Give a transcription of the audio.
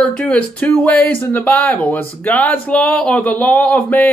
To as two ways in the Bible. It's God's law or the law of man.